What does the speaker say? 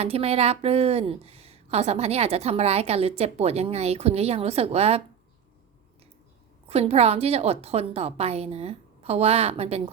ที่ไม่ราบรื่น ความสัมพันธ์ที่อาจจะทำร้ายกันหรือเจ็บปวดยังไง คุณก็ยังรู้สึกว่า คุณพร้อมที่จะอดทนต่อไปนะ เพราะว่ามันเป็น